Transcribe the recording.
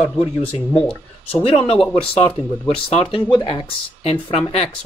We're using more. So we don't know what we're starting with. We're starting with x, and from x,